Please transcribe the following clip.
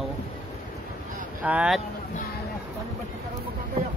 At